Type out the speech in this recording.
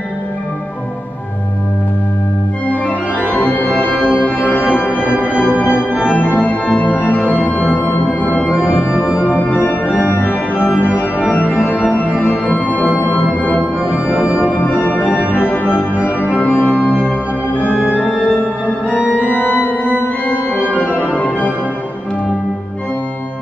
(no speech)